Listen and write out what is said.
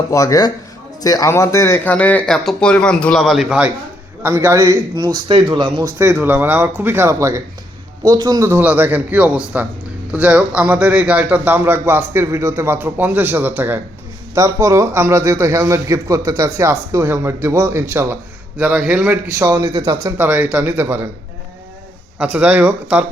আগে যে আমাদের এখানে এত পরিমাণ ধুলাবালি ভাই, আমি গাড়ি মুছতেই ধুলা, মুছতেই ধুলা, মানে আমার খুবই খারাপ লাগে, প্রচণ্ড ধুলা, দেখেন কি অবস্থা। তো যাই হোক, আমাদের এই গাড়িটার দাম রাখবো আজকের ভিডিওতে মাত্র 50,000 টাকায়। তারপরও আমরা যেহেতু হেলমেট গিফট করতে চাচ্ছি, আজকেও হেলমেট দিব ইনশাল্লাহ। যারা হেলমেট সহ নিতে চাচ্ছেন তারা এটা নিতে পারেন। আচ্ছা যাই হোক, তারপর।